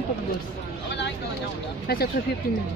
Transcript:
Bus. Kasi 250 na.